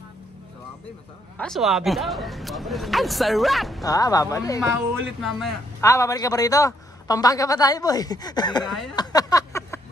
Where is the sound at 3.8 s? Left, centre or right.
Centre.